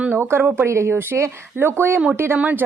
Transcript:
સામનો કરવો પડી રહ્યો છે. લોકોએ મોટી દમણ.